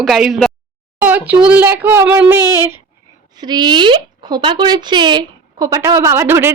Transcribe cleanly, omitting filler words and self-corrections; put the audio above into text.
Guys, চুল দেখো আমার মেয়ের, শ্রী খোপা করেছে, খোপাটা আমার বাবা ধরে।